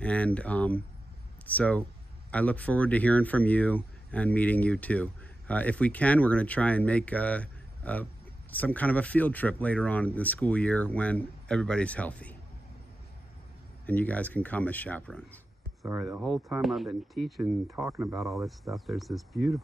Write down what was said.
And so I look forward to hearing from you and meeting you too. If we can, we're going to try and make some kind of a field trip later on in the school year when everybody's healthy. And you guys can come as chaperones. Sorry, the whole time I've been teaching and talking about all this stuff, there's this beautiful